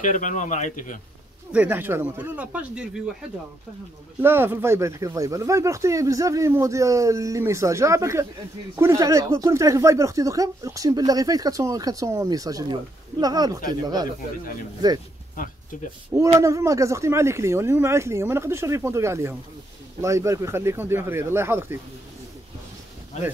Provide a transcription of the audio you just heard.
كاين ربع أنواع ما عيطي فيهم. زيد نحكي هذا motif. قولوا la page دير في وحدها فهموا. لا، في الفايبر، تحكي الفايبر، الفايبر أختي بزاف les messages. عباك كون نفتح لك الفايبر أختي دوكا، اقسم بالله غير فايت 400 400 messages اليوم. الله غالب أختي، الله غالب. زيد. ها تبيع. ورانا في ال magasin أختي مع les clients، اليوم مع les clients ما نقدرش نريبوندو كاع عليهم. الله يبارك ويخليكم ديما في الرياض. الله يحفظك أختي.